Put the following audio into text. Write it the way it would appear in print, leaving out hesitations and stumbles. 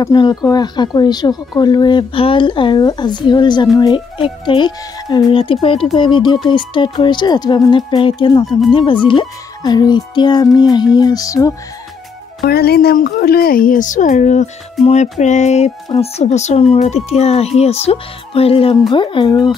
আপোনালোকৰ? আশা কৰিছোঁ সকলোৰে ভাল। আৰু আজি হ'ল জানুৱাৰী 1 তাৰিখ আৰু ৰাতিপুৱাই ৰাতিপুৱাই ভিডিঅ'টো ষ্টাৰ্ট কৰিছোঁ। ৰাতিপুৱা মানে প্ৰায় এতিয়া 9টামানেই বাজিলে। আৰু এতিয়া আমি আহি আছোঁ, ভৰালী নামঘৰলৈ আহি আছোঁ। আৰু মই প্ৰায় 5-6 বছৰ মূৰত এতিয়া আহি আছোঁ ভৰালী নামঘৰ। আৰু।